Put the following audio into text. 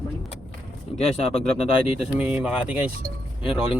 Guys, napag-drop na tayo dito sa may Makati guys. Ayun, rolling.